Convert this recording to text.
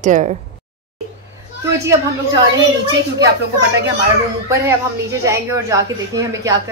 तो जी अब हम लोग जा रहे हैं नीचे, क्योंकि आप लोगों को पता है कि हमारा रूम ऊपर है। अब हम नीचे जाएंगे और जाके देखेंगे हमें क्या।